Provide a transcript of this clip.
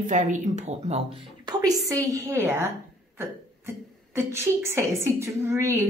Very important role. You probably see here that the cheeks here seem to really